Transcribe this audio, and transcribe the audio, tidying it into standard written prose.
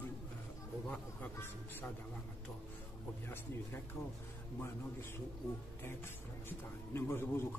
Ovako kako sam sada vama to objasnio i rekao, moje noge su u ekstra stanju. Ne možda budu.